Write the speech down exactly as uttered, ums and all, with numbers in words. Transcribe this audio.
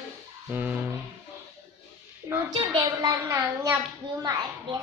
Hmm. Lucu deh berenangnya Bima X D.